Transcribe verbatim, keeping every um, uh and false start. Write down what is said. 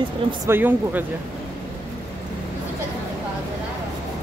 Прям в своем городе.